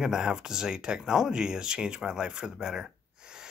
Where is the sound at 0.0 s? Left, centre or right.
Centre.